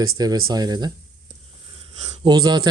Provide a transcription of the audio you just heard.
Vesairede. O zaten.